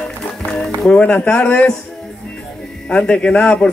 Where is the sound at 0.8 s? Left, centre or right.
Left.